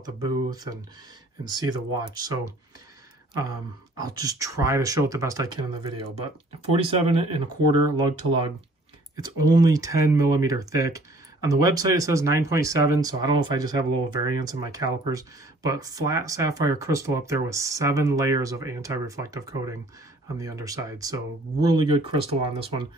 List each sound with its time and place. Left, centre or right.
0.0 s speech: centre
4.0 s speech: centre
9.1 s speech: centre